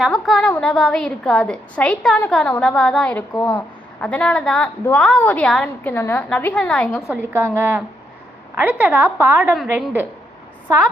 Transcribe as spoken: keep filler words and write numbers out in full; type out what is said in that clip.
நமக்கான உணவாகவே இருக்காது, சைத்தானுக்கான உணவாக தான் இருக்கும். அதனால தான் துவா ஓதி ஆரம்பிக்கணும்னு நபிகள் நாயகம் சொல்லியிருக்காங்க. அடுத்ததாக பாடம் ரெண்டு.